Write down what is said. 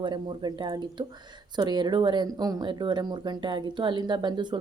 3 ಗಂಟೆ ಆಗಿತ್ತು. ಸಾರಿ, 2:30, 2:30 3 ಗಂಟೆ ಆಗಿತ್ತು. ಅಲ್ಲಿಂದ ಬಂದು ಸ್ವಲ್ಪ.